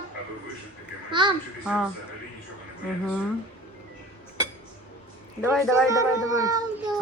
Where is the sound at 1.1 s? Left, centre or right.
Centre.